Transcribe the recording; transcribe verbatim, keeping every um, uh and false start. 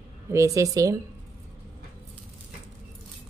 वैसे सेम।